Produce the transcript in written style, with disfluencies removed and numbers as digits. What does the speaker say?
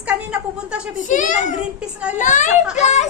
Kanina pupunta siya bibili ng green peas ngayon at saka ano.